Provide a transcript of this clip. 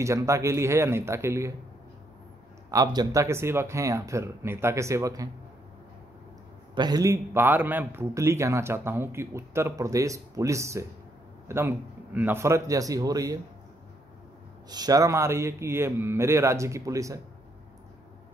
जनता के लिए है या नेता के लिए है? आप जनता के सेवक हैं या फिर नेता के सेवक हैं? पहली बार मैं ब्रूटली कहना चाहता हूं कि उत्तर प्रदेश पुलिस से एकदम नफरत जैसी हो रही है, शर्म आ रही है कि ये मेरे राज्य की पुलिस है।